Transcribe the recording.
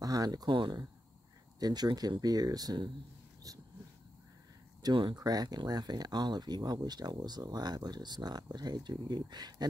behind the corner than drinking beers and doing crack and laughing at all of you. I wish that was a lie, but it's not. But hey, do you. And